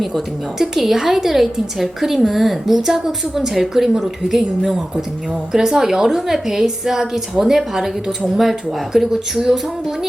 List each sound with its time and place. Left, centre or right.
0.6 s a woman's voice: centre